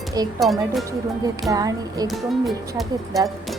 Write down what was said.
एक टोमॅटो चिरून घेतला आणि एक दोन मिरच्या घेतल्यात.